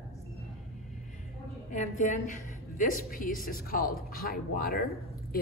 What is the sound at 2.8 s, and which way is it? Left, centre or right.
Speech, left.